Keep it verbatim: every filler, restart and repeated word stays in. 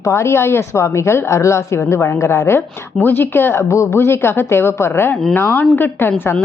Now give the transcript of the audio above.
பாரியாய சுவாமிகள் அருளாசி வந்து வழங்குறாரு. பூஜைக்க பூ பூஜைக்காக தேவைப்படுற நான்கு டன் சந்தன.